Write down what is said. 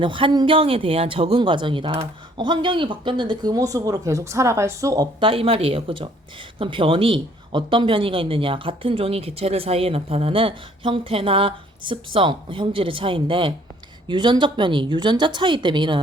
환경에 대한 적응 과정이다. 환경이 바뀌었는데 그 모습으로 계속 살아갈 수 없다 이 말이에요. 그죠? 그럼 변이, 어떤 변이가 있느냐? 같은 종이 개체들 사이에 나타나는 형태나 습성, 형질의 차이인데 유전적 변이, 유전자 차이 때문에 일어나는.